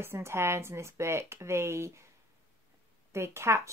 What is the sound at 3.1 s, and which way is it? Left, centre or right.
Speech, right.